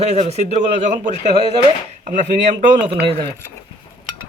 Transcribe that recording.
হয়ে যাবে, ছিদ্রগুলো যখন পরিষ্কার হয়ে যাবে আপনার প্রিমিয়ামটাও নতুন হয়ে যাবে।